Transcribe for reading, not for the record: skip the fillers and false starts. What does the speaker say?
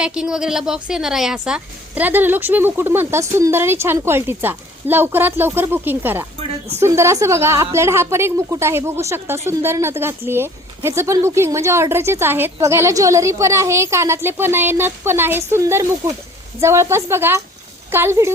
Packing वगैरेला box येणार आहे असा. तर या धनलक्ष्मी मुकुट म्हणतात, सुंदर आणि छान क्वालिटीचा. लवकरात लवकर बुकिंग करा. सुंदर असं बघा, आपल्याकडे हा पण एक मुकुट आहे, बघू शकता. सुंदर नथ घातली आहे. ह्याचं पण बुकिंग म्हणजे ऑर्डरचेच आहेत. बघायला ज्वेलरी पण आहे, कानातले पण आहे, नथ पण आहे. सुंदर मुकुट जवळपास बघा काल व्हिडिओ.